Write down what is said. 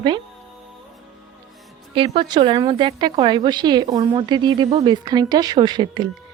এরপর চোলার মধ্যে একটা কড়াই বসিয়ে ওর মধ্যে দিয়ে দেবো বেশ খানিকটা সর্ষের তেল।